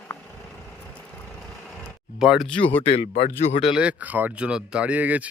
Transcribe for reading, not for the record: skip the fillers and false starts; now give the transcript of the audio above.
বারজু hotel, বারজু হোটেলে খাওয়ার জন্য দাঁড়িয়ে গেছি।